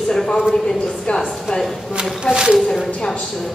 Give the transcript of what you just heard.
That have already been discussed, but my questions that are attached to the